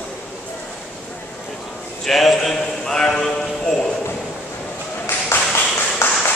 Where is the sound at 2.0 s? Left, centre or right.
Centre.